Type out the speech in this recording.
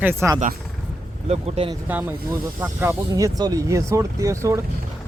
काय साधा लकुट्याण्याचे काम आहे. दिवसभर सकाळपासून हेच चालू आहे. हे सोड, ते सोड.